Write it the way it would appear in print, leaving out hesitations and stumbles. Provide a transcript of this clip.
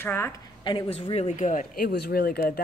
Track, and it was really good. It was really good.